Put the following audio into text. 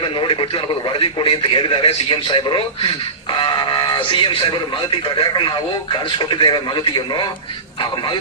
ನೋಡಿ ಬಿಟ್ಟು ನನಗೊಂದು ವರದಿ ಕೊಡಿ ಅಂತ ಹೇಳಿದ್ದಾರೆ ಸಿಎಂ ಸಾಹೇಬರು. ಸಿಎಂ ಸಾಹೇಬರು ಮಾಹಿತಿ ಪ್ರಕಾರ ನಾವು ಕಳಿಸ್ಕೊಟ್ಟಿದ್ದೇವೆ ಮಾಹಿತಿಯನ್ನು. ಆ ಮಾಹಿತಿ.